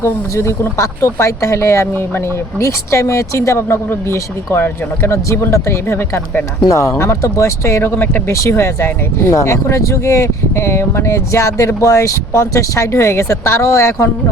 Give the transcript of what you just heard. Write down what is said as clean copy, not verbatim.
যদি কোনো পাত্র পাই তাহলে আমি মানে নেক্সট টাইমে চিন্তা ভাবনা করবো বিয়ে শাদী করার জন্য, কেন জীবনটা তো এইভাবে কাটবে না। না। আমার তো বয়সটা এরকম একটা বেশি হয়ে যায় নাই। না, না। এখনের যুগে মানে যাদের বয়স 50-60 হয়ে গেছে তারাও এখন।